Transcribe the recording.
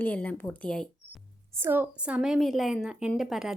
ജോലിയെല്ലാം പൂർത്തിയായി. സോ സമയമില്ല എന്ന എന്റെ പരാതി.